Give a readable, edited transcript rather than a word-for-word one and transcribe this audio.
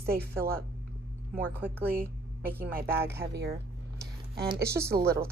They fill up more quickly, making my bag heavier. And it's just a little